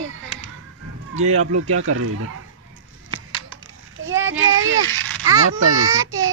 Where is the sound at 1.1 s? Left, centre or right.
Right.